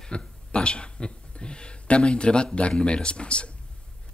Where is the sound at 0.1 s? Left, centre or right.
Left.